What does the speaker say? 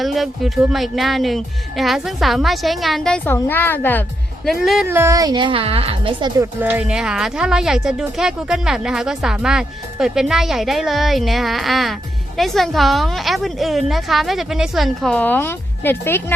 เลือก YouTube มาอีกหน้าหนึ่งนะคะ ซึ่งสามารถใช้งานได้ 2 หน้าแบบลื่นๆเลยนะคะไม่สะดุดเลยนะคะ ถ้าเราอยากจะดูแค่ Google Map นะคะ ก็สามารถเปิดเป็นหน้าใหญ่ได้เลยนะคะในส่วนของแอปอื่นๆนะคะไม่ว่าจะเป็นในส่วนของ Netflix.